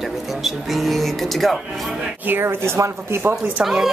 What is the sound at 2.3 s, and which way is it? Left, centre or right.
Speech, right.